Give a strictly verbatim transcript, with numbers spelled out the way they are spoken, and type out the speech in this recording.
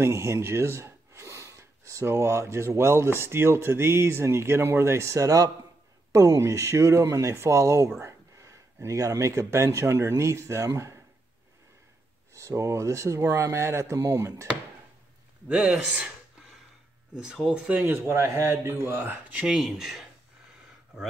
Hinges. So uh, just weld the steel to these and you get them where they set up. Boom, you shoot them and they fall over. And you gotta make a bench underneath them. So this is where I'm at at the moment. This, this whole thing is what I had to uh, change. All right.